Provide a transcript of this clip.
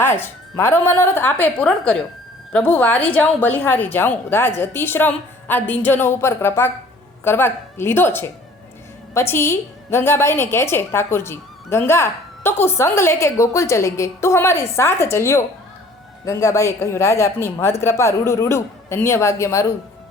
રાજ, મારો મનોરથ આપે પૂરણ કર્યો. પ્રભુ વારી જાઉં, બલિહારી જાઉં. રાજ, અતિશ્રમ આ દીનજનો ઉપર કૃપા કરવા લીધો છે. પછી ગંગાબાઈને કહે છે ઠાકોરજી, ગંગા તો કુ સંગ લેકે ગોકુલ ચલેંગે, તું હમારી સાથ ચલ્યો. ગંગાબાઈએ કહ્યું, રાજ, આપની મહદ કૃપા રૂડું રૂડું, ધન્ય ભાગ્ય મારું.